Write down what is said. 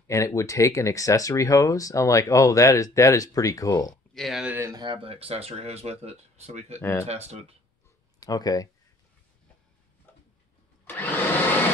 and it would take an accessory hose. I'm like, oh, that is pretty cool. Yeah, and it didn't have the accessory hose with it, so we couldn't test it. Okay.